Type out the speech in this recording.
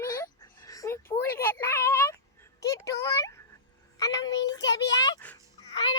मी फूल घेतला आहे तिथून आणि मिरच्या बी आहे. आणि.